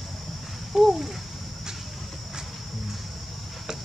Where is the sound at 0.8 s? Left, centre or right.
Centre.